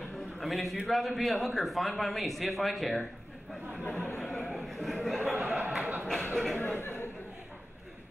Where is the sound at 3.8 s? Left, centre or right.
Left.